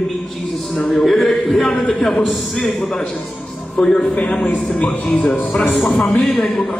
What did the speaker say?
Meet Jesus in a real way. Ele realmente quer você encontrar Jesus Cristo. For your families to meet Jesus. Para sua família encontrar.